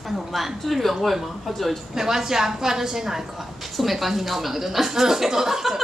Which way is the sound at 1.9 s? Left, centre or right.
Centre.